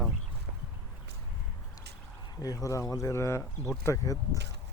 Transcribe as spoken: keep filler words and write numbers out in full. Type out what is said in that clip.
এই হলো আমাদের ভুট্টা ক্ষেত।